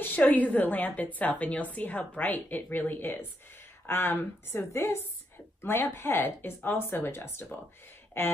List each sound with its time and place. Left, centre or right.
0.0 s a woman's voice: left